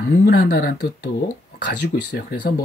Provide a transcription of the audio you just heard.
방문하다라는 뜻도 가지고 있어요. 그래서 뭐.